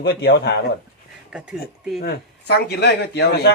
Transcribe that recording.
ก๋วยเตี๋ยวถารถ ก็ถือตี สั่งกินเลยก๋วยเตี๋ยวนี่